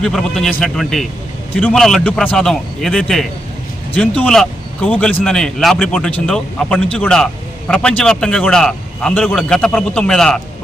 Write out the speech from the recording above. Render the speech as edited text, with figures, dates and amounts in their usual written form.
ప్రభుత్వం చేసినటువంటి తిరుమల లడ్డు ప్రసాదం ఏదైతే జంతువుల కొవ్వు కలిసిందని ల్యాబ్ రిపోర్ట్ వచ్చిందో అప్పటి నుంచి కూడా ప్రపంచవ్యాప్తంగా కూడా అందరూ కూడా గత ప్రభుత్వం మీద.